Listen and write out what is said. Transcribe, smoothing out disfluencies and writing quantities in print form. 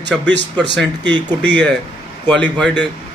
26% की इक्विटी है क्वालिफाइड।